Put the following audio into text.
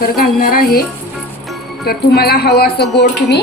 घालणार आहे. तर तुम्हाला हवं असं गोड तुम्ही.